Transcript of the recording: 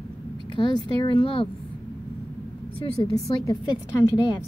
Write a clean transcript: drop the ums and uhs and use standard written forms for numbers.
Because they're in love. Seriously, this is like the fifth time today I've